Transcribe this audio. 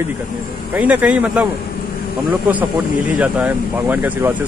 दिक्कत नहीं है। कहीं ना कहीं मतलब हम लोग को सपोर्ट मिल ही जाता है भगवान के आशीर्वाद से।